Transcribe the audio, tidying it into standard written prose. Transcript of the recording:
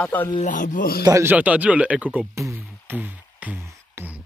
Entendre là-bas. J'ai entendu le écho comme boum, boum, boum, boum.